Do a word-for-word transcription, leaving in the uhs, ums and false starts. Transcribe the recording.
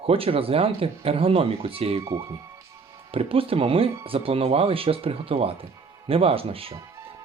Хочу розглянути ергономіку цієї кухні. Припустимо, ми запланували щось приготувати. Неважно що.